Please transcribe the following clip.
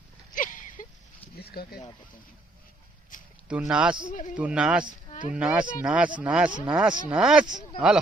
તું નાસ, તું નાસ, તું નાસ, નાસ, નાસ, નાસ, નાસ. હાલો.